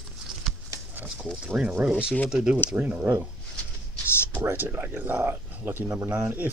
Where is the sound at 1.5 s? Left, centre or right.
Centre.